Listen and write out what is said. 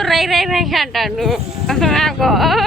రై రై రై అంటాను. నాకు.